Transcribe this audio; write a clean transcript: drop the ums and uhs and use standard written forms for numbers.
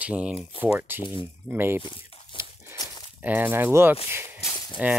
13, 14, maybe. And I look, and